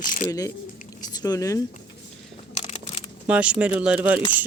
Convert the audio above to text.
Şöyle Xroll'ün marshmallowları var. 3.